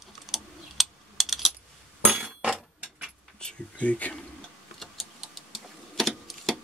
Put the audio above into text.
Too big.